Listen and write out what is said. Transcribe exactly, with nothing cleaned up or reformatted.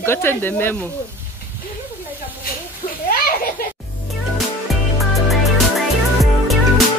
Gotten the memo.